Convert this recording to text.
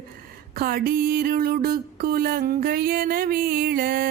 கடியிருளுடுக்குலங்கள் என வீழ.